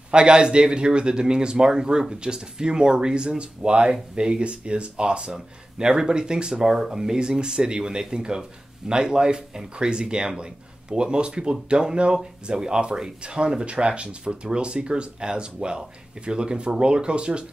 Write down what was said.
Hi guys, David here with the Dominguez Martin Group with just a few more reasons why Vegas is awesome. Now everybody thinks of our amazing city when they think of nightlife and crazy gambling. But what most people don't know is that we offer a ton of attractions for thrill seekers as well. If you're looking for roller coasters,